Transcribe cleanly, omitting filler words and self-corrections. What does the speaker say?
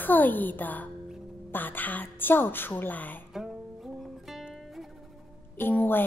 刻意的把它叫出来，因为。